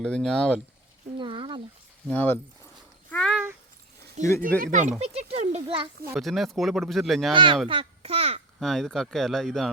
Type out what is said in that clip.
ഇത് ഞാവൽ. ഞാവലോ? ഞാവൽ. ഇത് ഇത് ഇത് കണ്ടോ? പഠിപ്പിച്ചിട്ടുണ്ട് ക്ലാസ്സിൽ. കൊച്ചിനെ സ്കൂളിൽ പഠിപ്പിച്ചിട്ടില്ലേ? ഞാവൽ. കക്ക. ആ, ഇത് കക്കയല്ല, ഇതാണ്.